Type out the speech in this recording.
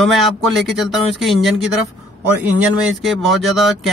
तो मैं आपको लेके चलता हूँ इसके इंजन की तरफ, और इंजन में इसके बहुत ज़्यादा।